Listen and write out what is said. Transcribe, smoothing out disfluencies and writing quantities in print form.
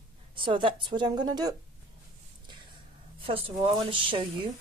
So that's what I'm gonna do. First of all, I want to show you.